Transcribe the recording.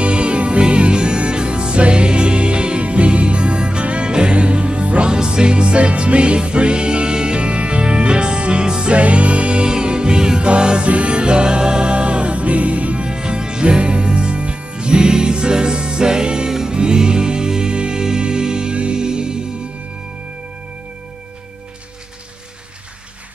Me, save me, and from sin set me free. Yes, he saved me 'cause he loved me. Yes, Jesus saved me.